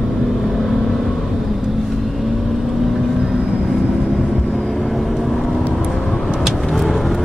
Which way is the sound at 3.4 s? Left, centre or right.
Right.